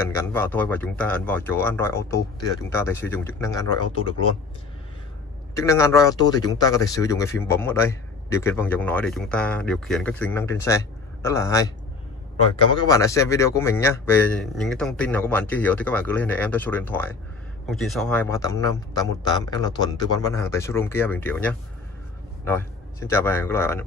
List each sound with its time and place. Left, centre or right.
0.0 s speech: centre
5.5 s speech: centre
12.7 s a man's voice: centre